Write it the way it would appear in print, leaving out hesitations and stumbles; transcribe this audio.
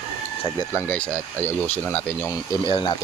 Saglit lang guys, at ayusin lang natin yung ML natin.